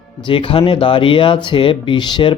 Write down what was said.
যেখানে দাঁড়িয়ে আছে বিশ্বের।